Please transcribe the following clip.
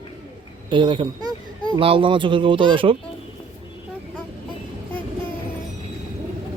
এই যে দেখেন লাল দানা চোখের কবুতর দর্শক।